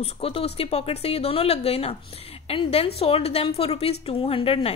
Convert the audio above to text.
उसको तो उसके पॉकेट से ये दोनों लग गए ना। And then sold them for ₹200।